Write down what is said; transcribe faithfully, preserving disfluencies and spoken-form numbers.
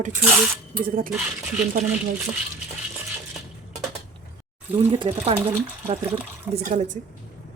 छोले भिजत घातले, दोन पाण्याने धुवायचे. धुवून घेतले, आता पाणी घालून रात्रभर भिजत घालायचे.